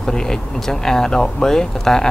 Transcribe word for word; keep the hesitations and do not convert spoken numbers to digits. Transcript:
ព្រា x អញ្ចឹង a ដក b កតា